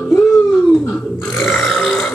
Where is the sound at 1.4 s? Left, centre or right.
Centre.